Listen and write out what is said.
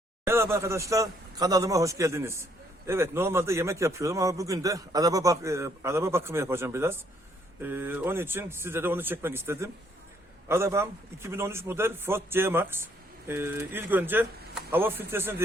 Merhaba arkadaşlar, kanalıma hoş geldiniz. Evet, normalde yemek yapıyorum ama bugün de araba bakımı yapacağım biraz. Onun için size de onu çekmek istedim. Arabam 2013 model Ford C-Max. İlk önce hava filtresini